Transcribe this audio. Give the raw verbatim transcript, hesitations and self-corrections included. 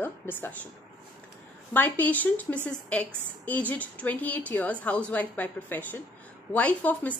Discussion. My patient, Missus X, aged twenty-eight years, housewife by profession, wife of Mister